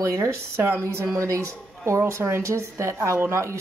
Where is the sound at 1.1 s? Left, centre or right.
Right.